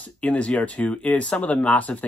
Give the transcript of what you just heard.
In the ZR2 is some of the massive things.